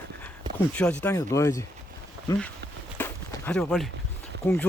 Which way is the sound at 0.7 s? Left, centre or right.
Centre.